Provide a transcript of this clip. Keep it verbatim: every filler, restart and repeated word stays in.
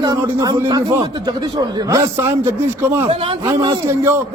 Not in the full uniform. With Jagdish only, na? Yes, I am Jagdish Kumar. Then answer me. I am Asking you.